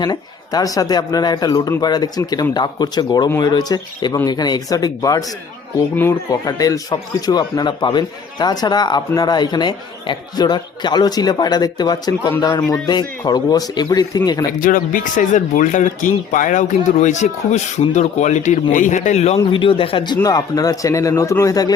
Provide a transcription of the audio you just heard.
এখানে তার সাথে আপনারা একটা লোটন পায়রা দেখছেন কিরকম ডাক করছে, গরম হয়ে রয়েছে। এবং এখানে এক্সোটিক বার্ডস, কোকনুর, ককাটেল সব কিছু আপনারা পাবেন। তাছাড়া আপনারা এখানে এক জোড়া কালো চিলে পায়রা দেখতে পাচ্ছেন কম দামের মধ্যে, খরগোশ, এভরিথিং। এখানে এক জোড়া বিগ সাইজের বোল্টার কিং পায়রাও কিন্তু রয়েছে খুবই সুন্দর কোয়ালিটির মধ্যে। এই হাটের লং ভিডিও দেখার জন্য আপনারা চ্যানেলে নতুন হয়ে থাকলে।